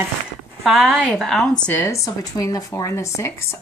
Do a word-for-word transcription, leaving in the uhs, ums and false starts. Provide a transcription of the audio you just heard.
Five ounces, so between the four and the six.